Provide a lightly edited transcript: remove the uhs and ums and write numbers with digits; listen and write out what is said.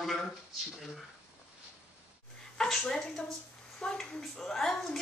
There. See you later. Actually, I think that was quite wonderful. I will give.